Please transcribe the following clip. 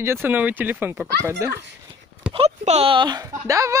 Придется новый телефон покупать, да? Хопа! Давай!